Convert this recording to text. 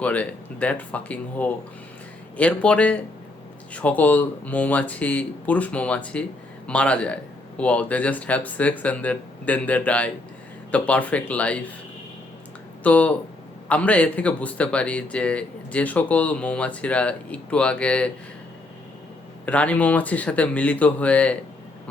করে, that fucking হো। এরপরে সকল মৌমাছি, পুরুষ মৌমাছি মারা যায়। Wow, they just have sex and then they die, the perfect life. তো আমরা এ থেকে বুঝতে পারি যে যে সকল মৌমাছিরা একটু আগে রানী মৌমাছির সাথে মিলিত হয়ে।